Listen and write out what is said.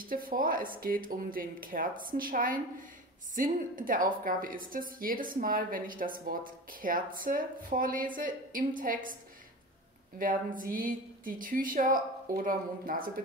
Vor. Es geht um den Kerzenschein. Sinn der Aufgabe ist es, jedes Mal, wenn ich das Wort Kerze vorlese im Text, werden Sie die Tücher oder Mund-Nase